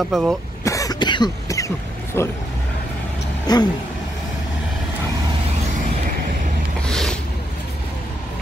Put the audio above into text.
Zapravo, sorry.